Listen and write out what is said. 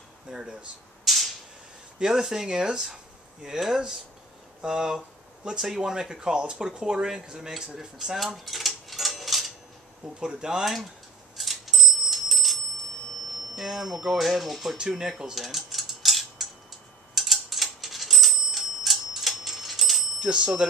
There it is. The other thing is, let's say you want to make a call. Let's put a quarter in because it makes a different sound. We'll put a dime. And we'll go ahead and we'll put 2 nickels in. Just so that